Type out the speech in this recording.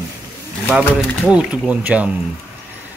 Baburin puto goncham.